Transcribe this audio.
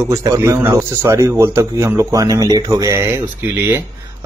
कुछ तकलीफ ना हो, उससे सॉरी भी बोलता हूँ क्योंकि हम लोग को आने में लेट हो गया है उसके लिए।